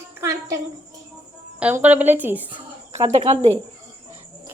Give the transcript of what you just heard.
কাঁদতে। এরকম করে বলেছিস কাঁদতে কাঁদতে।